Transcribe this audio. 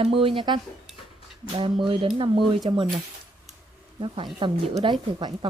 30 nha các anh. 30 đến 50 cho mình này. Nó khoảng tầm giữa đấy thì khoảng tầm.